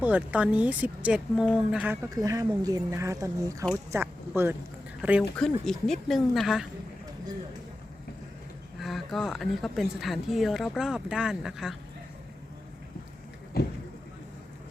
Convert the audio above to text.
เปิดตอนนี้ 17 โมงนะคะ ก็คือ 5 โมงเย็นนะคะ ตอนนี้เขาจะเปิดเร็วขึ้นอีกนิดนึงนะคะ ก็อันนี้ก็เป็นสถานที่รอบๆด้านนะคะ